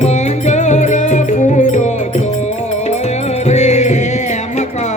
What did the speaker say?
મંગળ પૂરો તોય રે. એમ.